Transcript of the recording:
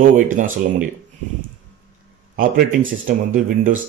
White தான் சொல்ல முடியும். ஆப்ரேட்டிங் சிஸ்டம் வந்து விண்டோஸ்.